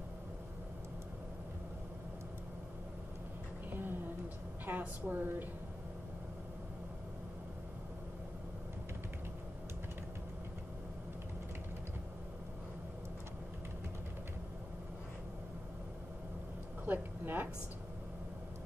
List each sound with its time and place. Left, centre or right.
4.6 s a woman's voice: right
16.8 s a woman's voice: right